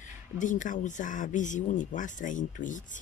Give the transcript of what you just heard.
Din cauza viziunii voastre, a intuiției.